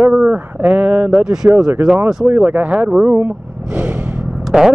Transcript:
And that just shows it, because honestly, like, I had room. I had